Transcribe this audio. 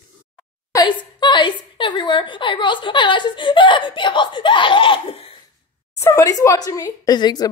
Eyes, eyes, everywhere. Eyebrows, eyelashes, pupils. Somebody's watching me. I think